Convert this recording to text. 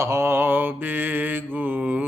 হবে গো।